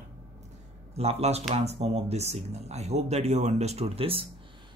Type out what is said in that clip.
Laplace transform of this signal. I hope that you have understood this.